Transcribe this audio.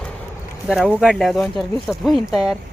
जरा उघडल्या 2-4 दिवसात होईन तयार.